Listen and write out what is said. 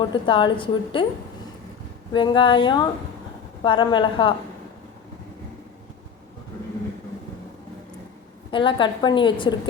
போட்டு தாளித்து விட்டு வெங்காயம், வரமிளகா எல்லாம் கட் பண்ணி வச்சுருக்கேன்.